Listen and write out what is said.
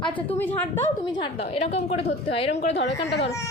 আচ্ছা তুমি ঝাড় দাও, তুমি ঝাড় দাও। এরকম করে ধরতে হয়, এরকম করে ধরো, এখানটা ধরো।